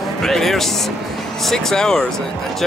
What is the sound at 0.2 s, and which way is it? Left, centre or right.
A man's voice, centre.